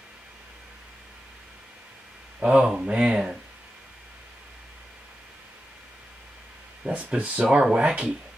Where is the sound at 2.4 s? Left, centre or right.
Centre.